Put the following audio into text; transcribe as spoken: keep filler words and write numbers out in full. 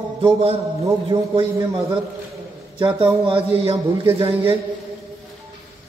दो बार नोक झोंक हुई, मैं माजरत चाहता हूँ, आज ये यहाँ भूल के जाएंगे।